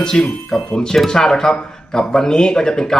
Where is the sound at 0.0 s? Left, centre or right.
Centre.